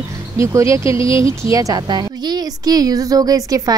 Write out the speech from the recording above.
Leucorrhoea के लिए ही किया जाता है। तो ये इसके यूजेस हो गए, इसके।